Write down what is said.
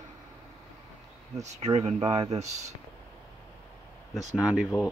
That's driven by this 90 volt